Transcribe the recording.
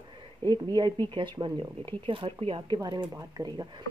एक VIP guest बन जाओगे, ठीक है। हर कोई आपके बारे में बात करेगा।